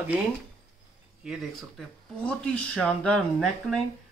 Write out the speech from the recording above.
Again ये देख सकते हैं बहुत ही शानदार नेकलाइन।